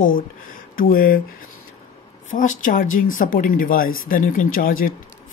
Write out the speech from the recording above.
Port to a fast charging supporting device, then you can charge it.